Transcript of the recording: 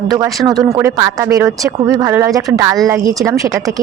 গাছটা নতুন করে পাতা বেরোচ্ছে, খুবই ভালো লাগছে। একটা ডাল লাগিয়েছিলাম, সেটা থেকে।